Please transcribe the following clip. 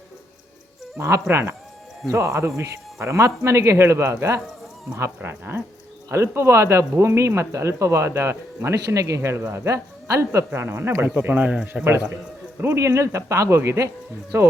ಮಹಾಪ್ರಾಣ. ಸೊ ಅದು ಪರಮಾತ್ಮನಿಗೆ ಹೇಳುವಾಗ ಮಹಾಪ್ರಾಣ, ಅಲ್ಪವಾದ ಭೂಮಿ ಮತ್ತು ಅಲ್ಪವಾದ ಮನುಷ್ಯನಿಗೆ ಹೇಳುವಾಗ ಅಲ್ಪ ಪ್ರಾಣವನ್ನು ಅಲ್ಪ ಪ್ರಾಣ ಶಕಾರ. ಬಳಸಬೇಕು. ರೂಢಿಯಲ್ಲಿ ತಪ್ಪಾಗೋಗಿದೆ. ಸೊ.